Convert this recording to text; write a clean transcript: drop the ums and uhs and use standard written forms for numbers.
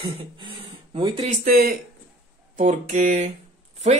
Muy triste porque fue.